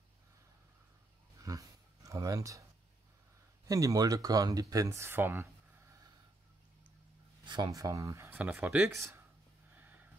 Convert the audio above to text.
Moment. In die Mulde kommen die Pins von der VTX.